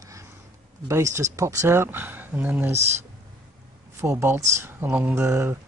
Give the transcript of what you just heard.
The base just pops out, and then there's four bolts along the